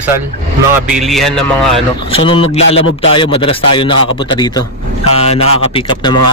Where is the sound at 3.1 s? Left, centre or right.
Centre.